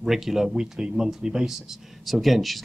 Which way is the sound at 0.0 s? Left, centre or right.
Centre.